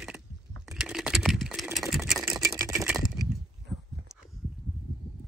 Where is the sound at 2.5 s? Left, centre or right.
Centre.